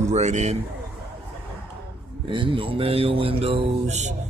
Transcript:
Right in. And no manual windows.